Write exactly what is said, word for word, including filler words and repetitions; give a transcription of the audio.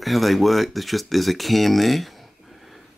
How they work, there's just there's a cam there.